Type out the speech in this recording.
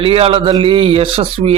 ಹಳಿಯಾಳದಲ್ಲಿ ಯಶಸ್ವಿ.